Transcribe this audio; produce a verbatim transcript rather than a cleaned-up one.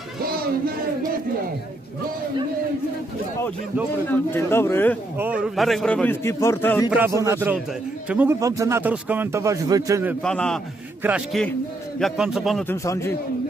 O, dzień dobry. Dzień dobry. O, również Marek Bromiński, portal Witam Prawo na serdecznie. Drodze. Czy mógłby pan senator skomentować wyczyny pana Kraśki? Jak pan, co pan o tym sądzi?